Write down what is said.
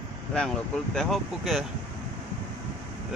Langlo pulote ho puke.